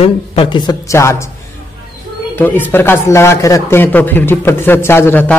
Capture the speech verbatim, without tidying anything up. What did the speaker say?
प्रतिशत चार्ज। तो इस प्रकार से लगा के रखते हैं तो फिफ्टी प्रतिशत चार्ज रहता है।